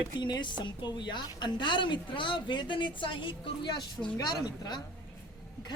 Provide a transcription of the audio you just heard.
तिने संपवूया अंधार मित्रा, वेदनेचाही करूया शृंगार मित्रा.